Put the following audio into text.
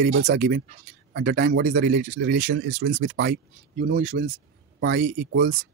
Variables are given. At the time, what is the relation, students, with pi? You know, students, pi equals